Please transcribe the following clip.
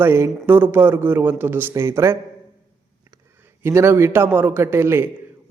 800 ರೂಪಾಯಿವರೆಗೂ ಇರುವಂಥದ್ದು ಸ್ನೇಹಿತರೆ. ಇಂದಿನ ವೀಟಾ ಮಾರುಕಟ್ಟೆಯಲ್ಲಿ.